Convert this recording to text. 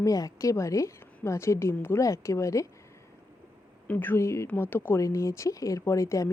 আমি একেবারে মাছের ডিমগুলো একেবারে ঝুড়ির মতো করে নিয়েছি। এরপর এতে আমি